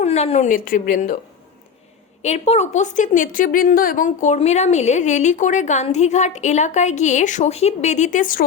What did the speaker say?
অন্যান্য নেতৃবৃন্দ। এরপর উপস্থিত নেতৃবৃন্দ এবং কর্মীরা মিলে র্যালি করে গান্ধীঘাট এলাকায় গিয়ে শহীদ বেদিতে।